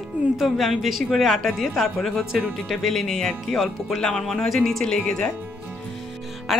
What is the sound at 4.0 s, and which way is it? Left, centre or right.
Speech, centre.